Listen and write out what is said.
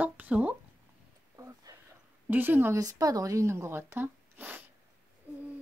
없어? 네 생각에 Spot 어디 있는 것 같아?